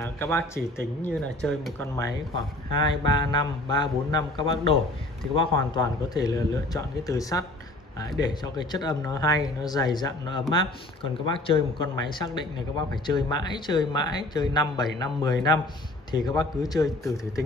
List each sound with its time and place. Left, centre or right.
0.0 s speech: centre